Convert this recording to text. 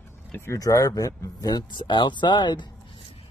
If your dryer vent vents outside.